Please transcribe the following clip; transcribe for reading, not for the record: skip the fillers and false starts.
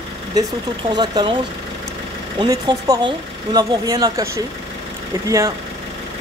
Des Auto Transact Halange. On est transparent, nous n'avons rien à cacher. Eh bien,